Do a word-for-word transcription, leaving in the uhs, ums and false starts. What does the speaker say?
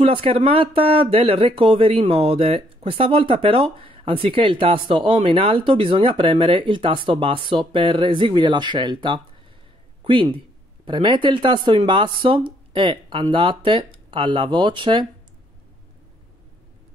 Sulla schermata del Recovery Mode. Questa volta però, anziché il tasto Home in alto, bisogna premere il tasto basso per eseguire la scelta. Quindi premete il tasto in basso e andate alla voce.